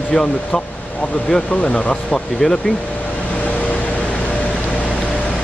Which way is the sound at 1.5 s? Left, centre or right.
Left.